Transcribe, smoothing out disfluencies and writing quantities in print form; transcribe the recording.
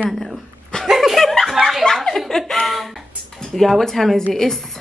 I know. You all, what time is it? It's